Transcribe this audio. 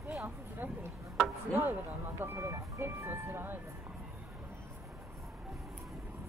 目足ずらしてるし、違うよね、またそれが。セックスを知らないで。